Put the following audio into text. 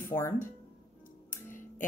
Formed.